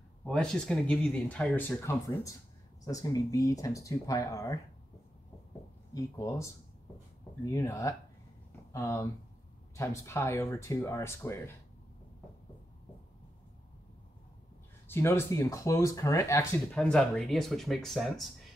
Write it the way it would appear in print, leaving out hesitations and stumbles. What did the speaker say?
Well, that's just going to give you the entire circumference. So that's going to be B times 2 pi r equals mu naught times pi over 2r squared. So you notice the enclosed current actually depends on radius, which makes sense.